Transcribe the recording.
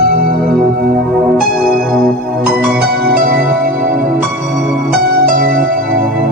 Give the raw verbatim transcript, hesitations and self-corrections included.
(no speech)